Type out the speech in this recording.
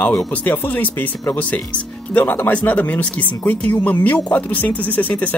Eu postei a Fusion Space para vocês, que deu nada mais nada menos que 51.467.